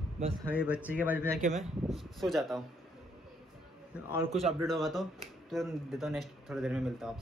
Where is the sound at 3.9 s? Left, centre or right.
Centre.